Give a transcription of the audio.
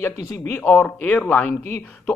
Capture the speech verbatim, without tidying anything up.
या किसी भी और एयरलाइन की, तो।